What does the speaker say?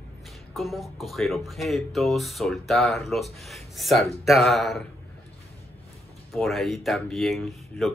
Como coger objetos, soltarlos, saltar. Por ahí también lo